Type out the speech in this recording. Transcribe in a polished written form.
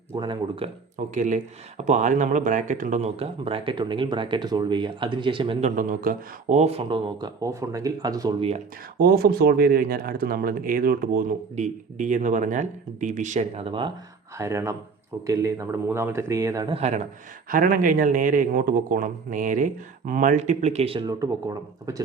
ഗുണനം കൊടുക്കുക. ഓക്കെ അല്ലേ? അപ്പോൾ ആദ്യം നമ്മൾ ബ്രാക്കറ്റ് ഉണ്ടോ നോക്കുക. ബ്രാക്കറ്റ് ഉണ്ടെങ്കിൽ ബ്രാക്കറ്റ് സോൾവ് ചെയ്യുക. അതിനുശേഷം എന്തുണ്ടോ നോക്കുക, ഓഫ് ഉണ്ടോ നോക്കുക. ഓഫ് ഉണ്ടെങ്കിൽ അത് സോൾവ് ചെയ്യുക. ഓഫും സോൾവ് ചെയ്ത് കഴിഞ്ഞാൽ അടുത്ത് നമ്മൾ ഏതിലോട്ട് പോകുന്നു? ഡി. ഡി എന്ന് പറഞ്ഞാൽ ഡിവിഷൻ അഥവാ ഹരണം. ഓക്കെ അല്ലേ? നമ്മുടെ മൂന്നാമത്തെ ക്രിയ ഏതാണ്? ഹരണം. ഹരണം കഴിഞ്ഞാൽ നേരെ എങ്ങോട്ട് പൊക്കോണം? നേരെ മൾട്ടിപ്ലിക്കേഷനിലോട്ട് പൊക്കോണം. അപ്പോൾ.